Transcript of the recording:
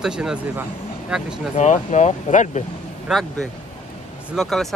To się nazywa? Jak to się nazywa? No, rugby. Rugby. Z lokalsami.